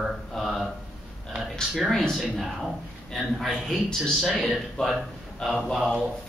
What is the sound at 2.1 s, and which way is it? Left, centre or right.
Speech, centre.